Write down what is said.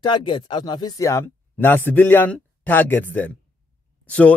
Targets, as wuna fit see am, na civilian targets dem. So